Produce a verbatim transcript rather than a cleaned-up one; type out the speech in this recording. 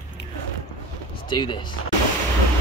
Let's do this.